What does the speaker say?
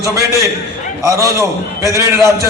కూర్చోబెట్టి ఆ రోజు పెద్దిరెడ్డి రామచంద్ర.